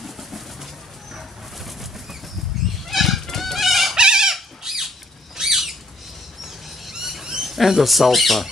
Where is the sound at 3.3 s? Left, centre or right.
Centre.